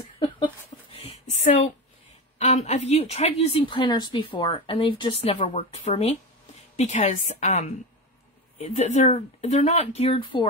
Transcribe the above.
So, I've tried using planners before, and they've just never worked for me because they're not geared for